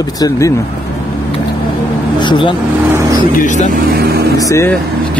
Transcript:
Bitirelim değil mi? Şuradan, şu girişten liseye.